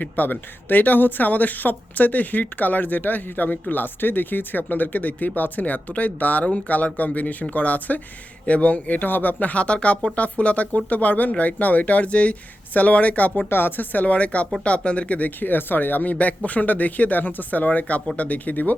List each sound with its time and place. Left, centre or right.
0.0 s speech: left
13.3 s speech: left
13.9 s speech: left
15.4 s speech: left
16.1 s speech: left